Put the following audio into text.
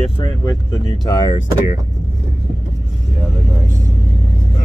Different with the new tires too. Yeah, they're nice.